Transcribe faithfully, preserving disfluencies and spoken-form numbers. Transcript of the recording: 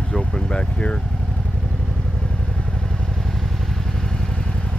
Open back here.